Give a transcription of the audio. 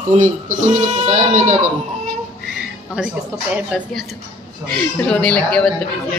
तूने तो फंसाया, मैं क्या करूं? और एक इसको पैर फंस गया तो रोने लग गया बदतमीज।